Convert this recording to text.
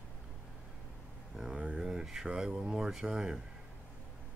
And we're going to try one more time.